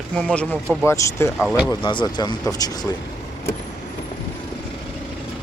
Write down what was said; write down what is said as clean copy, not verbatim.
Ми можемо побачити, але вона затягнута в чехли.